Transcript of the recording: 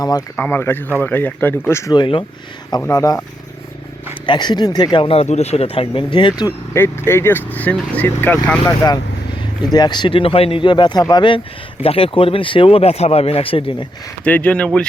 আমার কাছে সবার কাছে একটা রিকোয়েস্ট রইল, আপনারা অ্যাক্সিডেন্ট থেকে আপনারা দূরে সরে থাকবেন। যেহেতু এই যে শীতকাল, ঠান্ডাকাল, যদি অ্যাক্সিডেন্ট হয় নিজেও ব্যথা পাবেন, যাকে করবেন সেও ব্যথা পাবেন অ্যাক্সিডেন্টে। তো এই জন্য বলছি।